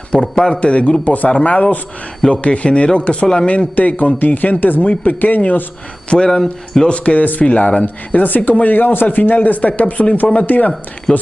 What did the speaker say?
Por parte de grupos armados, lo que generó que solamente contingentes muy pequeños fueran los que desfilaran. Es así como llegamos al final de esta cápsula informativa. Los